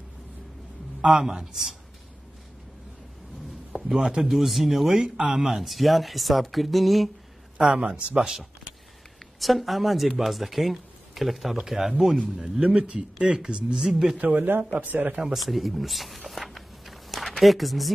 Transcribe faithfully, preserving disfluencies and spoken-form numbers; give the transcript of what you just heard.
ئامانج، دواتە دۆزینەوەی ئامانج یان حیسابکردنی ئامانج. باشە، چەند ئامانجێک باس دەکەین کە لە کتابەکەی بۆ نمونە limit ی x نزیک بێتەوە لە با پرسیارەکان بە سەریعی بنووسین. X نزیک.